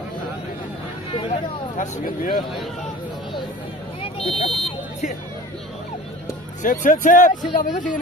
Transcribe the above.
जासिगोन बियो। सेब सेब सेब।